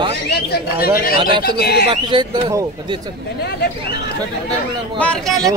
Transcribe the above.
आधार. आधार असेल तर बाकीचे आहेत ना? हो. दे चल. सर्टिफिकेट नाही मिळणार मग.